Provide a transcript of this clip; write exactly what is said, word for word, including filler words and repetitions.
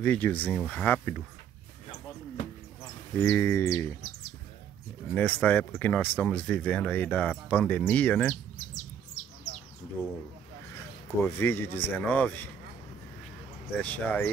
Videozinho rápido. E nesta época que nós estamos vivendo aí da pandemia, né? Do covid dezenove, deixar aí.